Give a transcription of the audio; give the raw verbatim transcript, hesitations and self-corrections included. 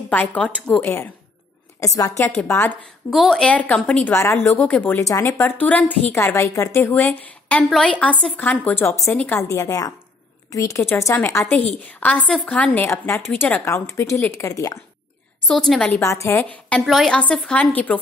Boycott Go Air. इस वाकया के बाद गो एयर कंपनी द्वारा लोगों के बोले जाने पर तुरंत ही कार्रवाई करते हुए एम्प्लॉय आसिफ खान को जॉब से निकाल दिया गया। ट्वीट के चर्चा में आते ही आसिफ खान ने अपना ट्विटर अकाउंट भी डिलीट कर दिया। सोचने वाली बात है, एम्प्लॉय आसिफ खान की।